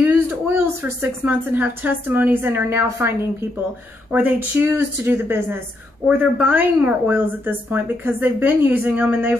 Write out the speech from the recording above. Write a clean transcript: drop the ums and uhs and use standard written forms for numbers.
Used oils for 6 months and have testimonies and are now finding people, or they choose to do the business, or they're buying more oils at this point because they've been using them and they've